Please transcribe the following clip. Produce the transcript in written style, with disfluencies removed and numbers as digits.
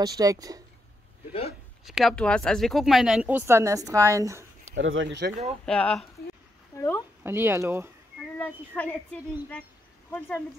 Versteckt. Bitte? Ich glaube, du hast. Also wir gucken mal in dein Osternest rein. Hat er sein Geschenk auch? Ja. Hallo? Hallihallo. Hallo Leute, ich fahre jetzt hier den Berg runter mit.